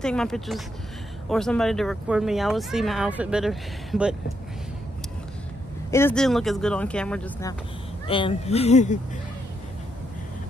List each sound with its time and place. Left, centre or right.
0.0 s speech: centre
5.9 s speech: centre
8.1 s speech: centre